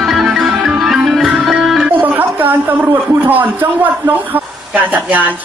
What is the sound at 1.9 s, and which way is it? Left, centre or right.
A man's voice, right.